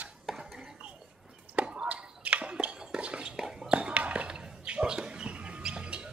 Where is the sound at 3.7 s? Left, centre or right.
Right.